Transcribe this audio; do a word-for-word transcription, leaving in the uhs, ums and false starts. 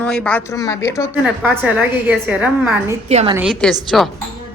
એ બાથરૂમમાં બેઠો હતો ને પાછા લાગી ગયા છે રમવા નિત્યમ અને હિતેશ. જો.